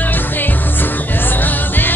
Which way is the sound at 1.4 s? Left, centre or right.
Left.